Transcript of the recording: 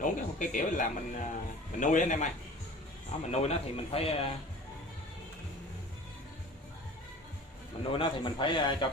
Uống cái kiểu là mình nuôi anh em ơi. Đó, mình nuôi nó thì mình phải cho.